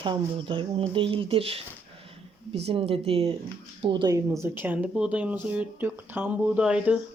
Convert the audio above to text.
Tam buğday unu değildir. Bizim dedi buğdayımızı, kendi buğdayımızı öğüttük. Tam buğdaydı.